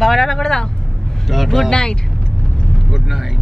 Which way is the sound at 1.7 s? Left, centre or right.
Centre.